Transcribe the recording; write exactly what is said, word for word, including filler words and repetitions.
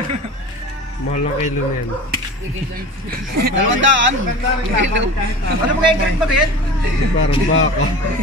Mahal ng kilo na yan. Dalawang daan. Ano ba kaya grade ba yan? Parang baka.